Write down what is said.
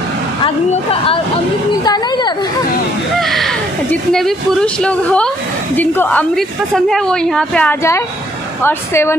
आदमियों का अमृत मिलता है ना इधर। जितने भी पुरुष लोग हो जिनको अमृत पसंद है वो यहाँ पे आ जाए और सेवन।